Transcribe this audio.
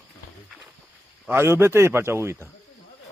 아, 요 멧돼지 발자국 있다.